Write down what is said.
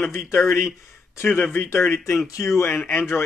The V30 to the V30 ThinQ and Android